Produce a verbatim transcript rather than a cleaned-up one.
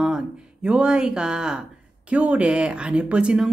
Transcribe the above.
요 아이가 겨울에 안 예뻐지는.